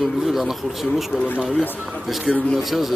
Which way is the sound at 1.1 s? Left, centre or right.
Left.